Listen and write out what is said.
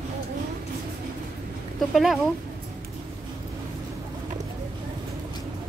Ito pala, oh.